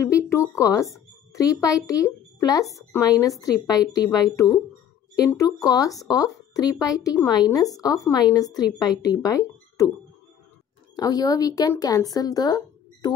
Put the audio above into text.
Will be 2 cos 3 pi t plus minus 3 pi t by 2 into cos of 3 pi t minus of minus 3 pi t by 2. Now here we can cancel the 2.